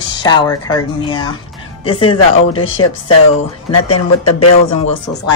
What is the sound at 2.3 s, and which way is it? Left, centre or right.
Speech, left.